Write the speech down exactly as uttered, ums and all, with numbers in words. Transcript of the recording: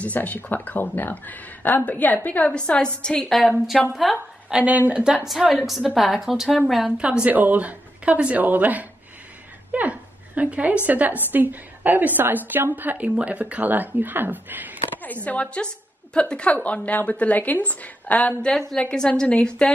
It's actually quite cold now. Um, but yeah, big oversized t um, jumper. And then that's how it looks at the back. I'll turn round, covers it all, covers it all there. Yeah, okay, so that's the oversized jumper in whatever colour you have. Okay, so I've just put the coat on now with the leggings. Um, there's the leggings underneath there.